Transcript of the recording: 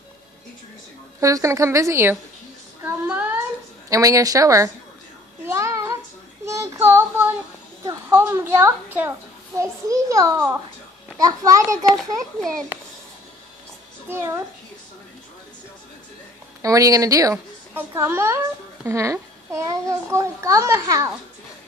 Who's going to come visit you? Come on. And what are you going to show her? Yeah, they call on the home doctor. They see you. The father go fitness. Still. And what are you going to do? And come on. Mm-hmm. And I'm going to go to Grandma's house.